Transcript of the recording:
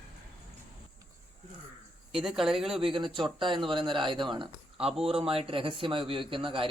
ഇത് കളരികളിൽ ഉപയോഗിക്കുന്ന ചൊട്ട എന്ന് പറയുന്ന ഒരു ആയുധമാണ്. അപൂർവമായിട്ട് രഹസ്യമായി ഉപയോഗിക്കുന്ന കാര്യം.